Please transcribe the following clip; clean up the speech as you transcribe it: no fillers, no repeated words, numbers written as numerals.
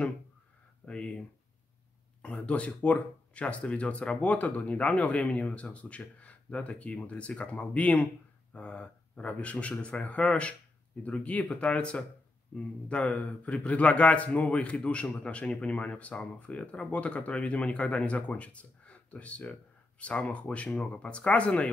И до сих пор часто ведется работа, до недавнего времени, во всяком случае, да, такие мудрецы, как Малбим, Раби Шимшон Ефраим Херш и другие пытаются, да, предлагать новые хидушим в отношении понимания псалмов. И это работа, которая, видимо, никогда не закончится. То есть в псалмах очень много подсказано, и